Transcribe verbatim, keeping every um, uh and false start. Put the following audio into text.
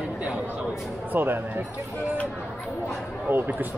そうだよね。おお、びっくりした。